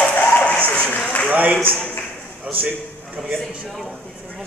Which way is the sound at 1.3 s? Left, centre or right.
Right.